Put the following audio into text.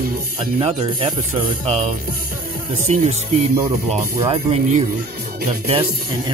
Another episode of the Senior Speed Motoblog, where I bring you the best in